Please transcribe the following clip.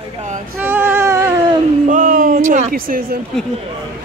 Oh, thank you, Susan.